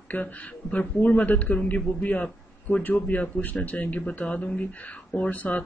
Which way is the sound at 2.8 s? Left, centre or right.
Left.